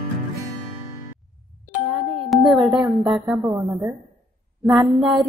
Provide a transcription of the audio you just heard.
ഞാൻ ഇന്നിവിടെ ഉണ്ടാക്കാൻ പോണത് നന്നാരി.